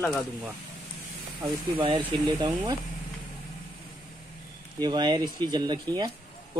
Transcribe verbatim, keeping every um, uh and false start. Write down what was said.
लगा दूंगा। अब इसकी वायर छील लेता हूँ मैं। ये वायर इसकी जल रखी है।